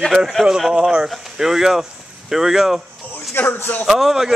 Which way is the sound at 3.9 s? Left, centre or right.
Centre.